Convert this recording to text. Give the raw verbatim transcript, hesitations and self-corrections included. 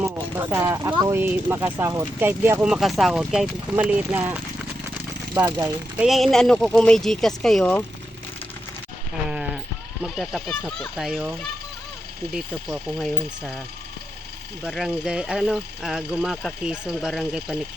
Basta ako'y makasahod. Kahit di ako makasahod, kahit maliit na bagay. Kaya inaano ko kung may GCash kayo, ah, magtatapos na po tayo. Dito po ako ngayon sa barangay, ano, ah, Gumaca, Quezon, Barangay Panik.